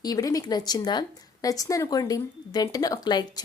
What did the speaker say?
ఈ వీడియో మీకు నచ్చిందా? నచ్చిందనుకోండి, వెంటనే ఒక లైక్.